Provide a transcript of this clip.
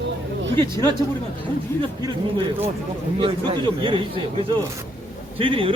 그게 지나쳐버리면 다른 주민한테 피해를 주는 거예요. 그것도 좀 이해를 해주세요. 그래서 저희들이 여러